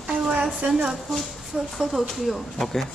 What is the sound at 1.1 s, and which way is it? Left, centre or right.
Speech, centre.